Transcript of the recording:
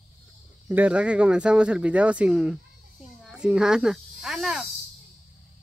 ¿Verdad que comenzamos el video sin Ana? Ana.